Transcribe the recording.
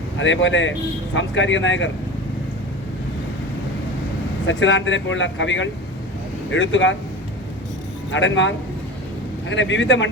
അതേപോലെ സാംസ്കാരിക നായകർ സച്ചിദാനന്ദനെ പോലുള്ള കവികൾ, എഴുത്തുകാർ, നടന്മാർ, അങ്ങനെ വിവിധ.